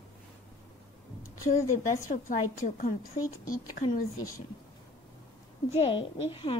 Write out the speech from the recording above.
Choose the best reply to complete each conversation. Jay, we have